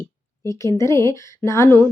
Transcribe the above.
ಏಕೆಂದರೆ ನಾನು.